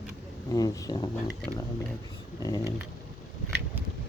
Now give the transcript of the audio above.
Ayan siya mga kalabas. Ayan.